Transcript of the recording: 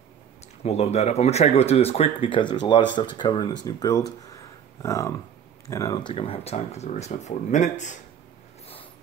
We'll load that up. I'm gonna try to go through this quick because there's a lot of stuff to cover in this new build. And I don't think I'm gonna have time because I already spent 4 minutes.